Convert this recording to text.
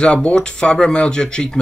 I bought fibromyalgia treatment.